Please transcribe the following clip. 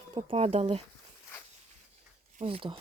Попадали. Ось до.